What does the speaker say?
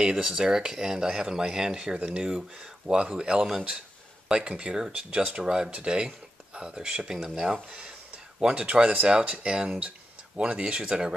Hey, this is Eric, and I have in my hand here the new Wahoo ELEMNT bike computer, which just arrived today. They're shipping them now. Wanted to try this out, and one of the issues that I